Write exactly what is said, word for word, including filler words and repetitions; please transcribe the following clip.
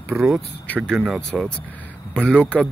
Դպրոց չգնացած, բլոկադա։